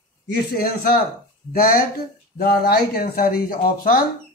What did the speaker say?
Its answer that the right answer is option